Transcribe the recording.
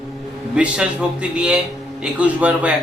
বিশ্বাস ভক্তি নিয়ে 21 বার বা